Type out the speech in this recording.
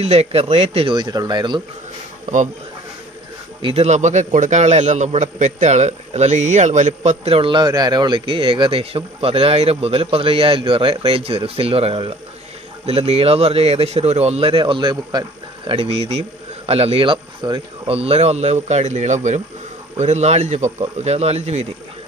ഇതിന്റെയൊക്കെ റേറ്റ് ചോദിച്ചിട്ടുണ്ടായിരുന്നു. അപ്പം ഇത് നമുക്ക് കൊടുക്കാനുള്ളതല്ല, നമ്മുടെ പെറ്റാണ്. എന്നാലും ഈ വലിപ്പത്തിലുള്ള ഒരു അരവളയ്ക്ക് ഏകദേശം 10,000 മുതൽ 15,000 രൂപ വരെ റേഞ്ച് വരും സിൽവർ അരവള. ഇതിന്റെ നീളം എന്ന് പറഞ്ഞാൽ ഏകദേശം ഒരു 1.5 1.75 അടി വീതിയും, അല്ല നീളം, സോറി, 1.5 1.75 അടി നീളം വരും. ഒരു 4 ഇഞ്ച് പൊക്കം, ഒരു 4 ഇഞ്ച് വീതി.